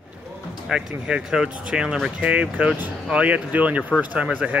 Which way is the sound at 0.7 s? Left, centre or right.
Centre.